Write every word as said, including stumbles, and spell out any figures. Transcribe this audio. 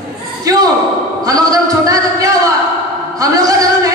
क्यों? हम लोग धर्म छोटा है तो क्या हुआ? हम लोग का धर्म है।